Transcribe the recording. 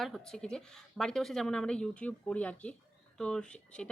হচ্ছে কি যে বাড়িতে বসে যেমন আমরা ইউটিউব করি আর কি, তো সেটা।